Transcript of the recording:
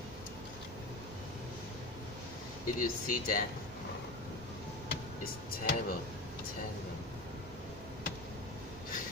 If you see that, it's terrible, terrible.